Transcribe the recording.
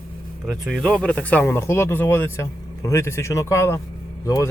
Працює добре, так само на холодну заводиться. Прогріти свічу накала, заводиться.